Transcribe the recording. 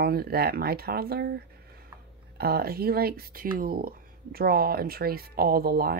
That my toddler, he likes to draw and trace all the lines.